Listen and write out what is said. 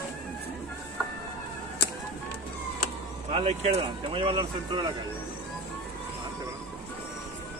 Más a la izquierda, te vamos a llevarlo al centro de la calle. Adelante, adelante.